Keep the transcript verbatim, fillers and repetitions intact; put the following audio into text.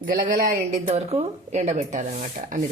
గలగల ఎండేంత వరకు ఎండబెట్టాలన్నమాట అన్ని.